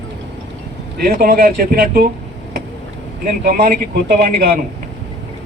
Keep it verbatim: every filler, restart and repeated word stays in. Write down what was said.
రేణుకమ్మ గారు చెప్పినట్టు నేను ఖమ్మానికి కొత్తవాణ్ణి గాను.